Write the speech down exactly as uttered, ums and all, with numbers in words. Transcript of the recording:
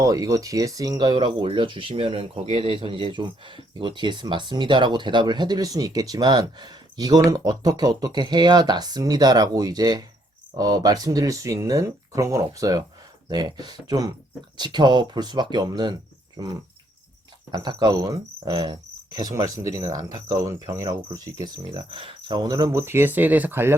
이거 디에스인가요? 라고 올려주시면은 거기에 대해서 이제 좀 이거 DS 맞습니다 라고 대답을 해드릴 수는 있겠지만 이거는 어떻게 어떻게 해야 낫습니다 라고 이제 어, 말씀드릴 수 있는 그런 건 없어요. 네, 좀 지켜볼 수밖에 없는 좀 안타까운, 예, 계속 말씀드리는 안타까운 병이라고 볼 수 있겠습니다. 자, 오늘은 뭐 디에스에 대해서 간략